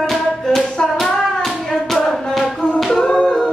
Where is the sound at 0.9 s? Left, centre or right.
Centre.